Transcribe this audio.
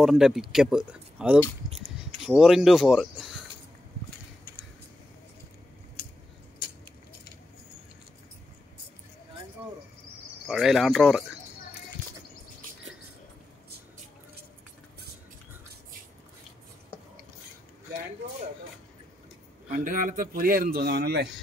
ഫോറിന്റെ പിക്കപ്പ്, അതും 4x4. പഴയ ലാൻഡ് റോവർ. പണ്ട് കാലത്തെ പുലിയായിരുന്നു തോന്നുന്നു അവനല്ലേ?